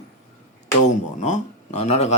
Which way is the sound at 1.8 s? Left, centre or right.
Left.